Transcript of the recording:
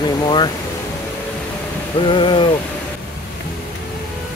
Anymore. Boo.